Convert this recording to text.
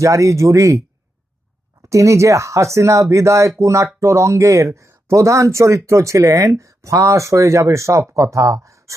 জারি জুরি। তিনি যে হাসিনা বিদায় কুনাট্য রঙ্গের প্রধান চরিত্র ছিলেন, ফাঁস হয়ে যাবে সব কথা।